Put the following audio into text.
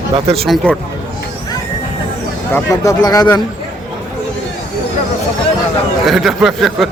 দাঁতের সংকট, তা আপনার দাঁত লাগা দেন, এটা ব্যবসা।